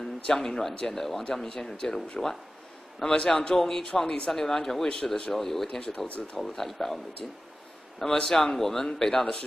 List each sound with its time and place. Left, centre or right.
0.3 s a man's voice: centre
8.0 s a man's voice: centre
8.5 s a man's voice: centre